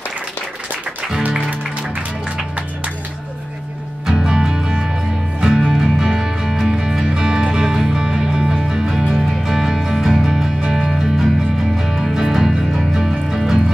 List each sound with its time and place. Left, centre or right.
4.1 s music: centre